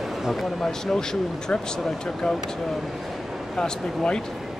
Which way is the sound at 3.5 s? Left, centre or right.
Centre.